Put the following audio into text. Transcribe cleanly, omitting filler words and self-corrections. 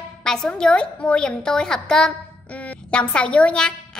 Bà xuống dưới mua giùm tôi hộp cơm lòng xào dưa nha.